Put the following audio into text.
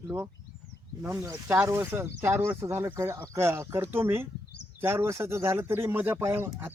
Low 4 वर्ष झालं करतो मी. 4 वर्षाचं झालं तरी माझ्या पाया.